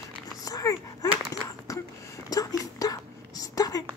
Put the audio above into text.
Sorry. Tommy, stop. Stop it.